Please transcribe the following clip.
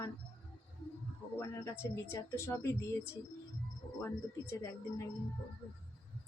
ভগবানের কাছে বিচার তো সবই দিয়েছি, ভগবান তো বিচার একদিন না একদিন করবে।